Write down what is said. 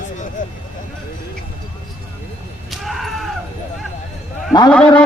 నాలుగో.